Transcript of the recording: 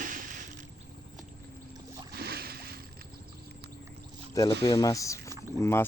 Tilapia মাছ।